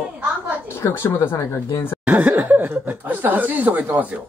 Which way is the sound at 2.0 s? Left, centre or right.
Right.